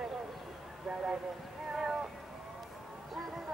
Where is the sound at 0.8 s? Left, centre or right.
Right.